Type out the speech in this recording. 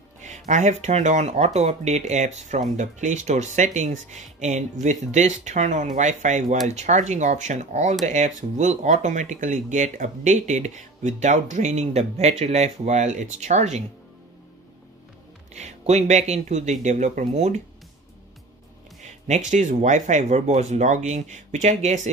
I have turned on auto update apps from the Play Store settings, and with this turn on Wi-Fi while charging option, all the apps will automatically get updated without draining the battery life while it's charging. Going back into the developer mode. Next is Wi-Fi verbose logging, which I guess